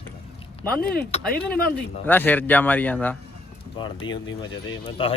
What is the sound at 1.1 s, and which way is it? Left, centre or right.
Speech, left.